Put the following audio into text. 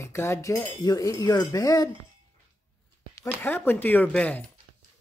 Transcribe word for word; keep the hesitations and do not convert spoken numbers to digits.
God, you ate your bed? What happened to your bed?